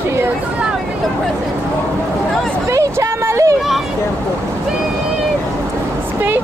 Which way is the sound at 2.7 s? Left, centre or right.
Right.